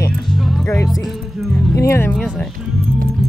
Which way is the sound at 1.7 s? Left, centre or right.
Left.